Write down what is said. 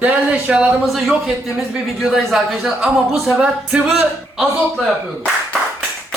Değerli eşyalarımızı yok ettiğimiz bir videodayız arkadaşlar. Ama bu sefer sıvı azotla yapıyoruz.